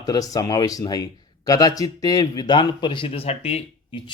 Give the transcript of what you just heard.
मात्र समावेश नाही. कदाचित ते विधान परिषदेसाठी.